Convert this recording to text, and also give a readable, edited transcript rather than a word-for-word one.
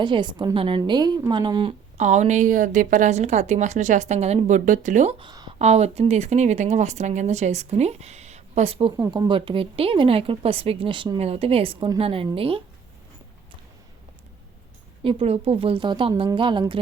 చేసుకుంటున్నానండి. మనం ఆవు నెయ్యి దీపరాజులు కార్తీక మాసంలో చేస్తాం కదండి బొడ్డొత్తులు, ఆ ఒత్తిని తీసుకుని ఈ విధంగా వస్త్రం కింద చేసుకుని పసుపు కుంకుమ బొట్టు పెట్టి వినాయకుడు పసుపు విఘ్నేశ్వరుని మీద అయితే వేసుకుంటున్నానండి. ఇప్పుడు పువ్వులతో అందంగా.